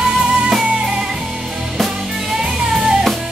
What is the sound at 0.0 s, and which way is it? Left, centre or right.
Music, right.